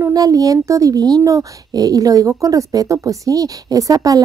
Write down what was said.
Un aliento divino, y lo digo con respeto, pues sí, esa palabra.